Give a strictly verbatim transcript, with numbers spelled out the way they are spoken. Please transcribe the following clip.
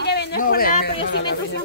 No es por nada, pero yo sí me entusiasmo.